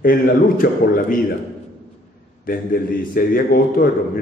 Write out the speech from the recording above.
En la lucha por la vida, desde el 16 de agosto de